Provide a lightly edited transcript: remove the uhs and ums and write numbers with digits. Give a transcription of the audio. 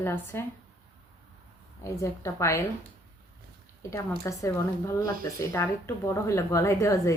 আছে, এই যে একটা পায়েল, এটা আমার কাছে অনেক ভালো লাগতেছে। এটা আরেকটু বড় হলে গলায় দেওয়া যায়।